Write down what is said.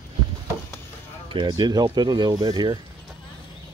Okay, I did help it a little bit here.